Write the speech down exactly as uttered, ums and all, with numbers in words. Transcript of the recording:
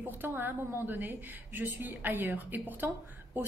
Pourtant, à un moment donné, je suis ailleurs. Et pourtant, au